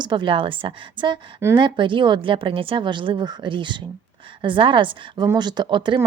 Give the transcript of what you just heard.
Позбавлялися. Це не період для прийняття важливих рішень. Зараз ви можете отримати.